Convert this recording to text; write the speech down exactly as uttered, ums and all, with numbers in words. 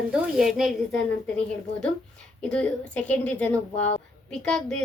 ಒಂದು ಎರಡನೇ ಡಿಸೈನ್ ಅಂತಲೇ ಹೇಳ್ಬೋದು. ಇದು second design. Wow, peacock.